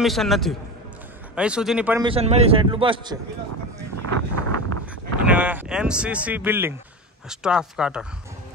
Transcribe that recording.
Permission નથી, અહીં સુધીની પરમિશન મળી છે એટલું બસ છે. અને MCC building, staff quarter.